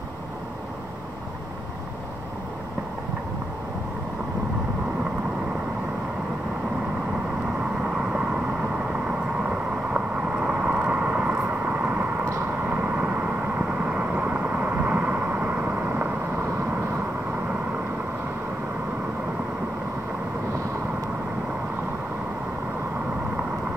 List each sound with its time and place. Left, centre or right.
7.8 s vehicle: centre
9.5 s vehicle: centre